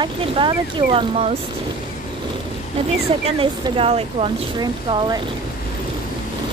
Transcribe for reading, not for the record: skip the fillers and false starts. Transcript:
Like the barbecue one most. Maybe second is the garlic one, shrimp garlic.